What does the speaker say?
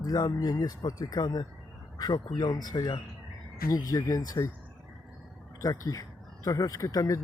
Dla mnie niespotykane, szokujące. Ja nigdzie więcej w takich, troszeczkę tam.